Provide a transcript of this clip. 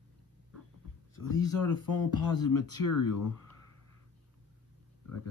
So these are the Foamposite material. Like I